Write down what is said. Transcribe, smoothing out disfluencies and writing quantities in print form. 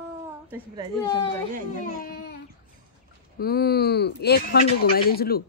एक फन्को घुमाइदिन्छु लु।